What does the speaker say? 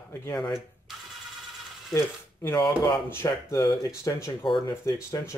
Again, if you know, I'll go out and check the extension cord, and if the extension